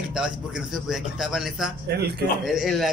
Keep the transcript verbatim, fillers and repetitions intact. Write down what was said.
Quitaba así porque no se podía quitar, Vanessa. ¿El qué? El, el,